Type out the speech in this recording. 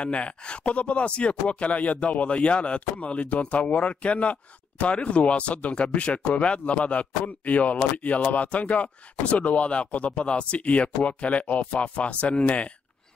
Qodobadaas iyo kuwo kale ayaa daawadayaal aad ku maqli doontaan wararkeenna. Taariikhdu waa 30-ka bisha koowaad 2022-ka. Kusoo dhowaada qodobadaasi iyo kuwo kale oo faahfaahsan.